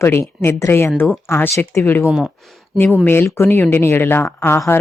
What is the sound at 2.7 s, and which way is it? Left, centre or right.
Speech, left.